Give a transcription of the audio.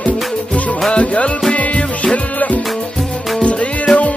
نشوفها قلبي يفشل. صغيرة.